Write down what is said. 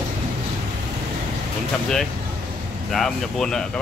450 giá ông nhập buôn ạ các.